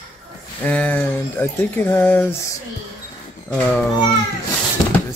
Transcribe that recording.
And I think it has.